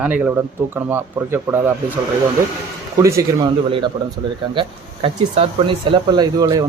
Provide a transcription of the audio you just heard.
யானைகளுடன் தூக்கணுமா பொறிக்கக்கூடாது அப்படின்னு சொல்கிறது வந்து கூடிய சீக்கிரமே வந்து வெளியிடப்படும் சொல்லியிருக்காங்க. கட்சி ஸ்டார்ட் பண்ணி சில பல இதுவரை.